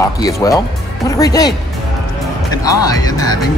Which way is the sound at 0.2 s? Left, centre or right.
Centre.